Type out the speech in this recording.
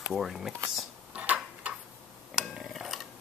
For a mix.